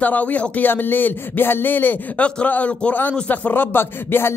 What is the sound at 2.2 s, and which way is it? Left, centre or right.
Speech, left.